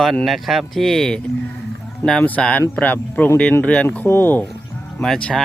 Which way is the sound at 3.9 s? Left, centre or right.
Left.